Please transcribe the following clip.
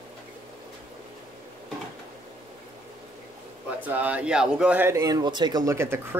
But yeah, we'll go ahead and we'll take a look at the